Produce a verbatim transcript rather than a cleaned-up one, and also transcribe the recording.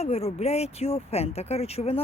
Виробляє тіофен, така речовина.